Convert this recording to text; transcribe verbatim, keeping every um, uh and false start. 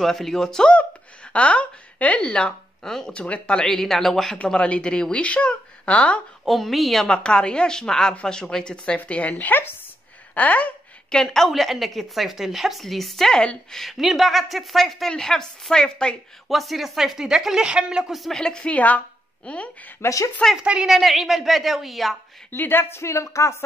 في اليوتيوب. ها لا، وتبغي تطلعي لينا على واحد المرأة اللي دريويشه، ها أمية ما قارياش ما عارفاش وبغيتي تصيفطيها للحبس. ها كان أولى انك تصيفطي للحبس اللي يستاهل. منين باغا تصيفطي للحبس تصيفطي، وسيري صيفطي داك اللي حملك وسمح لك فيها، ماشي تصيفطي لينا نعيمه البدوية اللي دارت فيلم قاصر.